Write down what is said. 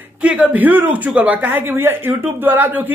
कि एकर व्यू रुक चुकल बा। काहे कि भैया यूट्यूब द्वारा जो कि।